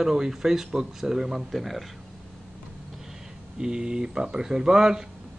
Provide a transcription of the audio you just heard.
Y Facebook se debe mantener. Y para preservar,